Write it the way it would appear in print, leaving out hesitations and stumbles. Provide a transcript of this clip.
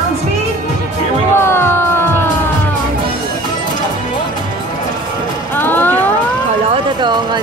Speed. Here we go. Wow! Ah! Kala ko totoo nga.